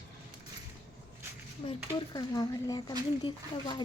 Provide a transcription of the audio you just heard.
भरपूर काम आवरले. आता भिंती थोड्या.